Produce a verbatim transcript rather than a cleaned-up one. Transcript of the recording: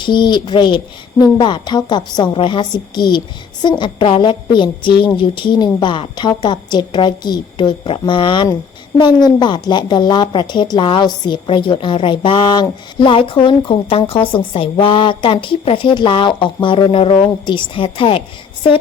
ที่เรท หนึ่ง บาทเท่ากับ สองร้อยห้าสิบ กีบ ซึ่งอัตราแลกเปลี่ยนจริงอยู่ที่ หนึ่ง บาทเท่ากับ เจ็ดร้อย กีบโดยประมาณ แบนเงินบาทและดอลลาร์ประเทศลาวเสียประโยชน์อะไรบ้าง หลายคนคงตั้งข้อสงสัยว่าการที่ประเทศลาวออกมารณรงค์ติดแฮชแท็ก Save.